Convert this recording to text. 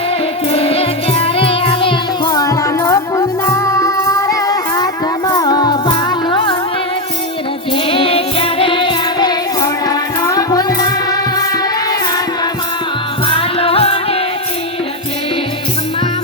છે. ક્યારે આવે ખોળાનો પૂજનાર, હાથમાં ભાલો ને તીર છે. ક્યારે આવે ઘોડાનો ફૂલનાર, હાથમાં ભાલો ને તીર છે. ખમ્મા.